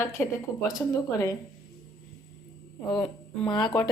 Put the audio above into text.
খেতে খুব পছন্দ করে। ও মা কটা।